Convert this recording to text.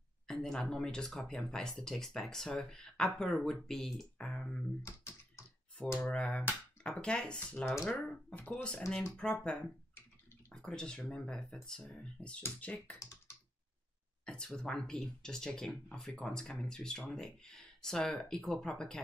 And then I'd normally just copy and paste the text back. So upper would be for uppercase, lower, of course, and then proper. I've got to just remember if it's, let's just check. It's with one P, just checking. Afrikaans coming through strong there. So equal proper.